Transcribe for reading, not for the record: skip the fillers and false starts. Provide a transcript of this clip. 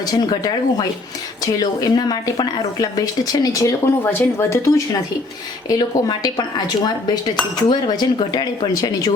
વજન ઘટાડવું હોય જે લોકો, એમના માટે પણ આ રોટલા બેસ્ટ છે અને જે લોકોનું વજન વધતું જ નથી એ લોકો માટે પણ આ જુવાર બેસ્ટ છે. જુવાર વજન ઘટાડે પણ છે અને જુવાર.